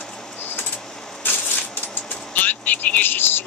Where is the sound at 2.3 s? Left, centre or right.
Left.